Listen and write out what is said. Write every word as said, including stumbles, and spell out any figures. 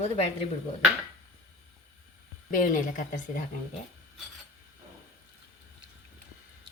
ಬೇಡದ್ರೆ ಬಿಡ್ಬೋದು. ಬೇವಿನೆಲ್ಲ ಕತ್ತರಿಸಿದ ಹಾಕೊಂಡಿದೆ.